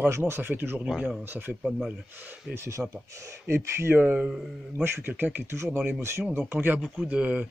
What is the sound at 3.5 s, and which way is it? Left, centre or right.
Speech, right.